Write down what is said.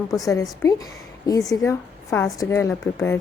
పూస రెసిపీ ఈజీగా ఫాస్ట్గా ఎలా ప్రిపేర్.